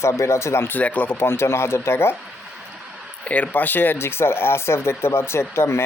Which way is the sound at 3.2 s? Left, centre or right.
Left.